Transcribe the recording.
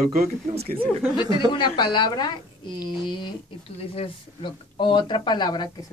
¿Qué tenemos que decir? Yo te digo una palabra y tú dices otra palabra que se